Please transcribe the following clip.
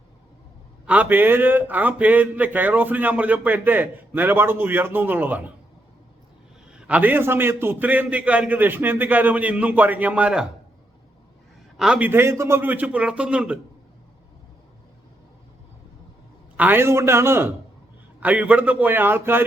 ആ പേരിന്റെ കെയർ ഓഫിൽ ഞാൻ പറഞ്ഞപ്പോൾ എന്റെ നിലപാടൊന്ന് ഉയർന്നു എന്നുള്ളതാണ്. അതേ സമയത്ത് ഉത്തരേന്ത്യക്കാർക്ക് ദക്ഷിണേന്ത്യക്കാരും ഇന്നും കുരങ്ങന്മാരാ. ആ വിധേയത്വം അവർ വെച്ച് പുലർത്തുന്നുണ്ട്. ആയതുകൊണ്ടാണ് ഇവിടുന്ന് പോയ ആൾക്കാർ.